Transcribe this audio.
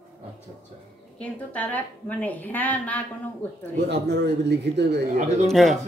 আচ্ছা আচ্ছা। কিন্তু তারা মানে হ্যাঁ না কোনো উত্তর। আপনার লিখিত আবেদন। হ্যাঁ।